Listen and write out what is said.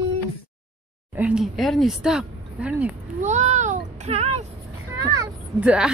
Эрни, Эрни, stop! Эрни. Wow, cars, cars. Да.